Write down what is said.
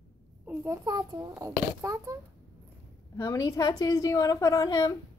And this tattoo, and this tattoo. How many tattoos do you want to put on him?